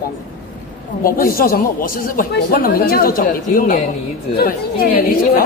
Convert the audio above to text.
我不是说什么，我是喂，我问了名字就走，你不用今年离职，对，今年离职。因为。